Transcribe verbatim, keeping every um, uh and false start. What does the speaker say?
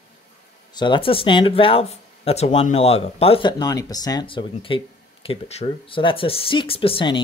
So that's a standard valve. That's a one mil over, both at ninety percent, so we can keep, keep it true. So that's a six percent.